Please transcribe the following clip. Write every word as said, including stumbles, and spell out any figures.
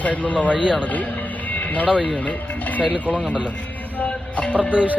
സൈഡിലുള്ള വഴിയാണിത്, നട വഴിയാണ്. സൈഡിൽ കുളം കണ്ടല്ലോ, അപ്പുറത്ത്.